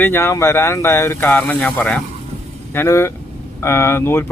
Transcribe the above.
ഞാൻ വരാനുണ്ടായ ഒരു കാരണം ഞാൻ പറയാം. ഞാൻ.